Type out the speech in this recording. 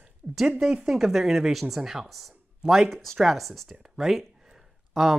Did they think of their innovations in-house, like Stratasys did, right?